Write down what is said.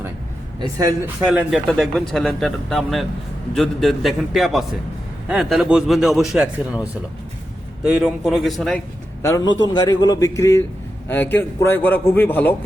নাই। এই সাইলেন্সারটা দেখবেন, সাইলেন্সারটা আপনার যদি দেখেন ট্যাপ আছে, হ্যাঁ, তাহলে বুঝবেন যে অবশ্যই অ্যাক্সিডেন্ট হয়েছিল। তো এরকম কোনো কিছু নাই, কারণ নতুন গাড়িগুলো বিক্রি ক্রয় করা খুবই ভালো।